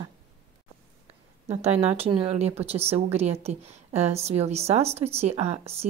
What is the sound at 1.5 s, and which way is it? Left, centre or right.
A woman's voice, right.